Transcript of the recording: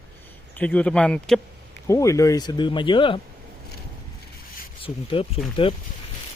จะอยู่ประมาณเก็บโอ้ยเลยสะดือมาเยอะครับ สูงเติบสูงเติบ